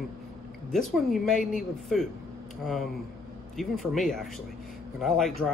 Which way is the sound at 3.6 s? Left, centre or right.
Centre.